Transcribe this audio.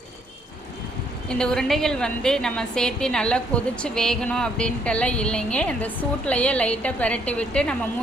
இந்த உருண்டைகள் வந்து நம்ம சேர்த்து நல்லா கொதித்து வேகணும் அப்படின்ட்டுலாம் இல்லைங்க. இந்த சூட்லையே லைட்டாக பெரட்டி விட்டு நம்ம.